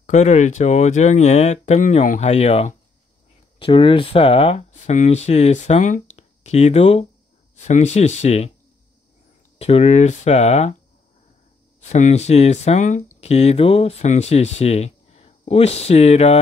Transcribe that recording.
그를 조정에 등용하여 줄사, 성시성, 기두, 성시시, 줄사, 성시성, 기두, 성시시, 우씨라.